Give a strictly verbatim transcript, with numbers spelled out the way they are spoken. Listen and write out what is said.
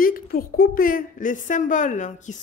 Pour couper les symboles qui